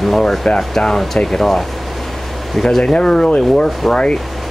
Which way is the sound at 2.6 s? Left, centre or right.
Centre.